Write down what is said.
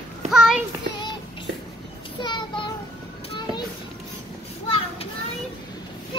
5, 6, 7, 8, 1, 9.